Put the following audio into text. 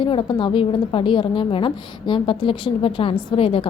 ഇതിനോടൊപ്പം നവ്യ ഇവിടെ നിന്ന് പടി ഇറങ്ങാൻ വേണം. ഞാൻ 10 ലക്ഷം രൂപ ട്രാൻസ്ഫർ ചെയ്തേക്കാം.